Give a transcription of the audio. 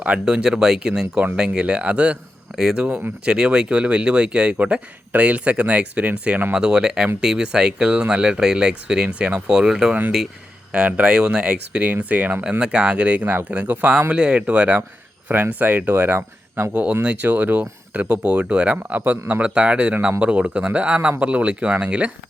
Adventure bike നിങ്ങൾക്ക് ഉണ്ടെങ്കിൽ, അത് ഏത് ചെറിയ ബൈക്ക് പോലെ വലിയ ബൈക്ക് ആയിക്കോട്ടെ, ട്രെയിൽസൊക്കെ ഒന്ന് എക്സ്പീരിയൻസ് ചെയ്യണം. അതുപോലെ MTB സൈക്കിളിൽ നല്ല ട്രെയിൽ എക്സ്പീരിയൻസ് ചെയ്യണം, ഫോർ വീലർ വണ്ടി ഡ്രൈവ് ഒന്ന് എക്സ്പീരിയൻസ് ചെയ്യണം എന്നൊക്കെ ആഗ്രഹിക്കുന്ന ആൾക്കാർ നിങ്ങൾക്ക് ഫാമിലി ആയിട്ട് വരാം, ഫ്രണ്ട്സായിട്ട് വരാം, നമുക്ക് ഒന്നിച്ച് ഒരു ട്രിപ്പ് പോയിട്ട് വരാം. അപ്പം നമ്മൾ താഴെ ഇതിന് നമ്പർ കൊടുക്കുന്നുണ്ട്. ആ നമ്പറിൽ വിളിക്കുവാണെങ്കിൽ.